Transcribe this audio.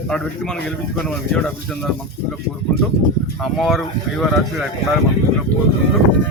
అలాంటి వ్యక్తి మనం గెలిపించుకొని మనం విజయవాడ అభివృద్ధి చెందాలని మనస్ఫూర్తిగా కోరుకుంటూ, ఆ అమ్మవారు అయ్యవారి ఆశీర్వాదం ఉండాలని మనస్ఫూర్తిగా కోరుకుంటూ.